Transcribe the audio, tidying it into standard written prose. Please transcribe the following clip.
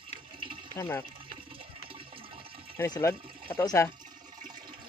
Tama. Ano sulod? Ato sa.